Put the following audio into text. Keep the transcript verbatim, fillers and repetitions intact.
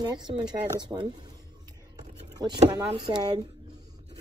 Next, I'm gonna try this one, which my mom said.